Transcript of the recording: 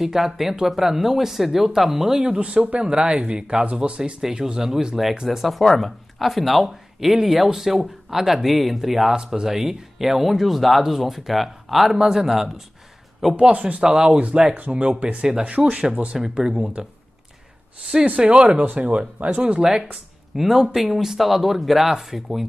Ficar atento é para não exceder o tamanho do seu pendrive, caso você esteja usando o Slax dessa forma. Afinal, ele é o seu HD, entre aspas, aí, é onde os dados vão ficar armazenados. Eu posso instalar o Slax no meu PC da Xuxa? Você me pergunta. Sim, senhor, meu senhor, mas o Slax não tem um instalador gráfico.